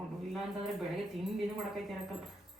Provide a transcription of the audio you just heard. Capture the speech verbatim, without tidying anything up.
ಇಲ್ಲ ಅಂತಂದರೆ ಬೆಳಗ್ಗೆ ತಿಂಡಿನೂ ಮಾಡೋಕೈತೆ ಇರಕ್ಕಲ್ಲ.